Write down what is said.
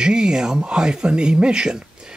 GM-emission.